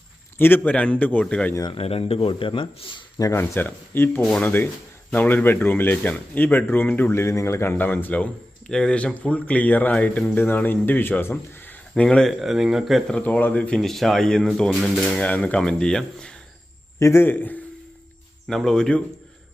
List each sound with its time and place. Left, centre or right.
0.3 s a man's voice: left
0.7 s speech: centre
2.4 s speech: left
3.3 s a man's voice: left
4.2 s speech: centre
4.4 s a man's voice: left
11.9 s speech: centre
12.4 s speech: centre
13.1 s speech: centre
15.2 s speech: centre
17.0 s a man's voice: left
17.2 s a man's voice: left
18.4 s speech: centre